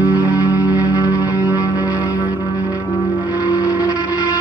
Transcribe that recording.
(no speech)